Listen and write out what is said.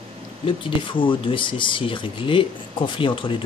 Le petit défaut de SSI réglé, conflit entre les deux.